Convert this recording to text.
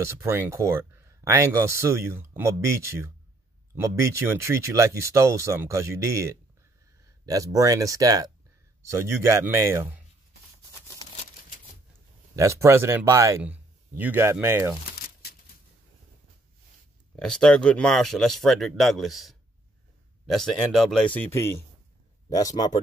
The Supreme Court. I ain't gonna sue you. I'm gonna beat you. I'm gonna beat you and treat you like you stole something, because you did. That's Brandon Scott. So you got mail. That's President Biden. You got mail. That's Thurgood Marshall. That's Frederick Douglass. That's the NAACP. That's my